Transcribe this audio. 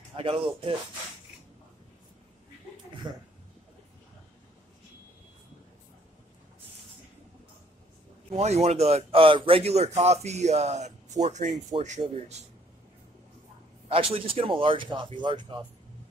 I got a little pissed. You wanted the regular coffee, 4 cream, 4 sugars. Actually, just get them a large coffee. Large coffee.